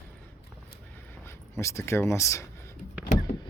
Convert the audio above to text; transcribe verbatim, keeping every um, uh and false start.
Ось таке у нас.